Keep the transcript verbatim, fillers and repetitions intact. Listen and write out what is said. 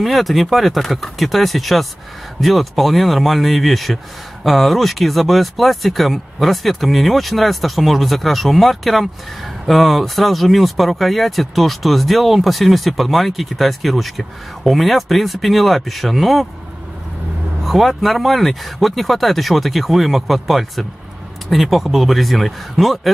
Меня это не парит, так как Китай сейчас делает вполне нормальные вещи. Ручки из А Б С пластика, расцветка мне не очень нравится, так что, может быть, закрашу маркером. Сразу же минус по рукояти, то, что сделал он, по всей видимости, под маленькие китайские ручки. У меня, в принципе, не лапища, но хват нормальный. Вот не хватает еще вот таких выемок под пальцы. И неплохо было бы резиной. Но